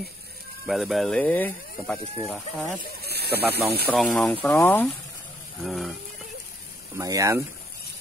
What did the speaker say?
Bale-bale, tempat istirahat, tempat nongkrong-nongkrong. Nah, lumayan.